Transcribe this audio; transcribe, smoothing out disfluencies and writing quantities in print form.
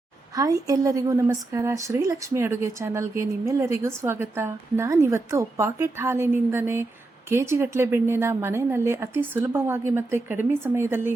Hi ಎಲ್ಲರಿಗೂ ನಮಸ್ಕಾರ. ಶ್ರೀಲಕ್ಷ್ಮಿ ಅಡುಗೆ ಚಾನಲ್ಗೆ ನಿಮ್ಮೆಲ್ಲರಿಗೂ ಸ್ವಾಗತ. ನಾನಿವತ್ತು ಪಾಕೆಟ್ ಹಾಲಿನಿಂದನೇ ಕೆಜಿಗಟ್ಟಲೆ ಬೆಣ್ಣೆನ ಮನೆಯಲ್ಲೇ ಅತಿ ಸುಲಭವಾಗಿ ಮತ್ತು ಕಡಿಮೆ ಸಮಯದಲ್ಲಿ.